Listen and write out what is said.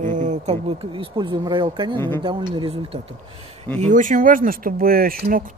Как бы используем Роял Канин и довольны результатом. И очень важно, чтобы щенок